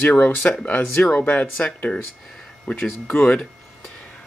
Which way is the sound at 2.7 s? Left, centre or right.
Left.